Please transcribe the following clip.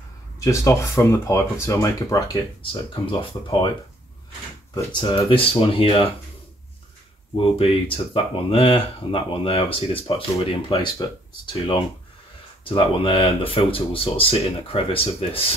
Just off from the pipe, obviously I'll make a bracket so it comes off the pipe. But this one here will be to that one there and that one there. Obviously this pipe's already in place, but it's too long. To that one there, and the filter will sort of sit in the crevice of this.